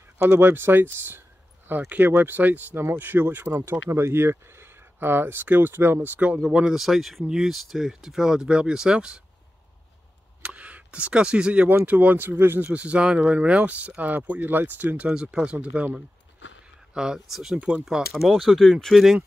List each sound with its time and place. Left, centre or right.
0.2 s speech: right
6.5 s speech: centre
10.4 s speech: right
12.6 s speech: centre
15.0 s speech: centre
17.6 s speech: right
18.1 s speech: centre